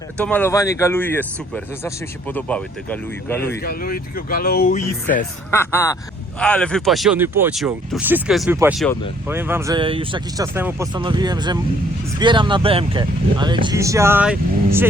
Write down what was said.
To malowanie Galui jest super, to zawsze mi się podobały te Galui, Galui. Galui, tylko Galoises. Haha, ale wypasiony pociąg, tu wszystko jest wypasione. Powiem wam, że już jakiś czas temu postanowiłem, że zbieram na BMK, ale dzisiaj